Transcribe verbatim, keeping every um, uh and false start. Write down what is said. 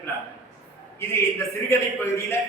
இது இந்த சிறுகதை பகுதியில.